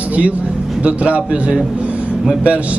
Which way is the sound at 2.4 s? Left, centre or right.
Right.